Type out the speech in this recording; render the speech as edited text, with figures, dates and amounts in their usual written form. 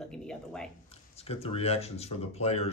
Looking the other way. Let's get the reactions from the players.